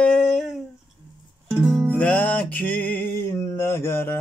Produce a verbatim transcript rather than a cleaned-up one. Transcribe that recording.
泣きながら。